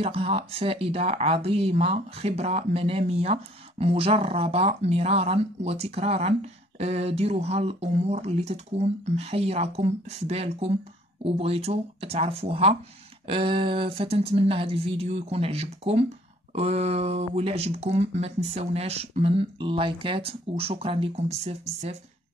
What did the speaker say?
راها فائدة عظيمة، خبرة منامية مجربة مرارا وتكرارا. ديروها الأمور اللي تتكون محيراكم في بالكم وبغيتو تعرفوها. فتنتمنى هذا الفيديو يكون عجبكم، ولا عجبكم ما تنسوناش من اللايكات، وشكرا لكم بزاف بزاف.